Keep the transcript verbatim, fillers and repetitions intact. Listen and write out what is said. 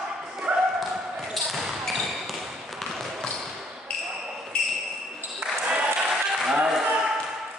Nice.